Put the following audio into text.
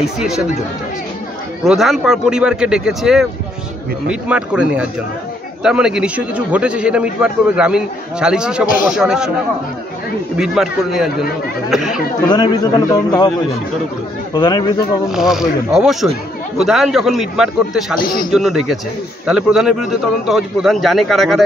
আইসি এর সাথে জড়িত আছে। প্রধান পরিবারকে ডেকেছে মিটমাট করে নেওয়ার জন্য, তার মানে কি নিশ্চয়ই কিছু ঘটেছে, সেটা মিটমাট করবে। গ্রামীণ সালিশি সভা বসে অনেক সময় মিটমাট করে নেওয়ার জন্য। প্রধানের বিরুদ্ধে তাহলে তদন্ত হওয়া প্রয়োজন। প্রধানের বিরুদ্ধে তদন্ত হওয়া প্রয়োজন। অবশ্যই, প্রধান যখন মিটমাট করতে সালিশির জন্য ডেকেছে, তাহলে প্রধানের বিরুদ্ধে তদন্ত হচ্ছে। প্রধান জানে কারা কারা।